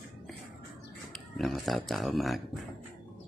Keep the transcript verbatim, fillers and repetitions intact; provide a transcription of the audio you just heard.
Lang tào tàoมา.